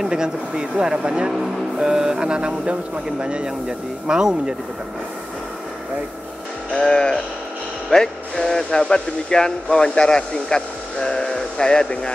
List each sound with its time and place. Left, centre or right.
0.0 s speech: centre
6.7 s speech: centre